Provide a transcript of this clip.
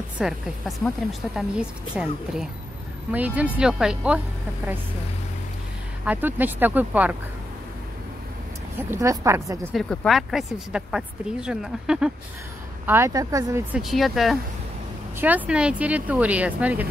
Церковь. Посмотрим, что там есть в центре. Мы идем с Лехой. О, как красиво. А тут, значит, такой парк. Я говорю, давай в парк зайдем. Смотри, какой парк красивый, все так подстрижено. А это, оказывается, чья-то частная территория. Смотрите,